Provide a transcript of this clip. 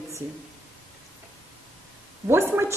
8.